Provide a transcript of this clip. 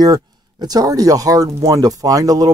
It's already a hard one to find a little.